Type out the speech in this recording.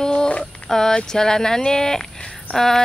Jalanannya.